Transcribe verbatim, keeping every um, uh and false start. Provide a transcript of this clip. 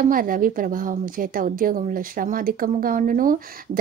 రవి ప్రభావము చేత ఉద్యోగంలో శ్రమ అధికముగా ఉండును.